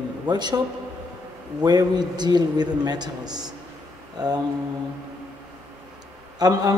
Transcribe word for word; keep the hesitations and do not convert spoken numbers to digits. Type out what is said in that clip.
Workshop where we deal with metals. Um, I'm, I'm